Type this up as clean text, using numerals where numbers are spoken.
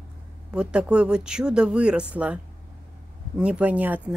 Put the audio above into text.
Вот такое вот чудо выросло. Непонятно.